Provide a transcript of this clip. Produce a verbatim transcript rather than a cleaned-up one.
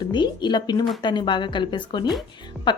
ఇలా పిండి మొత్తాన్ని బాగా కలిపేసుకొని.